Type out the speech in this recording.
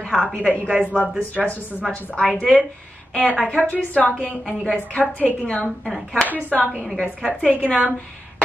Happy that you guys loved this dress just as much as I did. And I kept restocking and you guys kept taking them, and I kept restocking and you guys kept taking them.